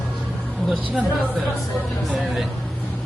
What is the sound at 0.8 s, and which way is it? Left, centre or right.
Speech, right.